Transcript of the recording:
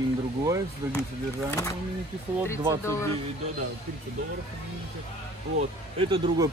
Другой, с другим содержанием аминокислот, 29, да, $30 аминочек. Вот, это другой.